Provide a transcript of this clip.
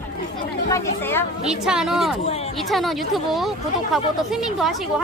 얼마 주세요? 2,000원, 2,000원 유튜브 구독하고 또 스밍도 하시고.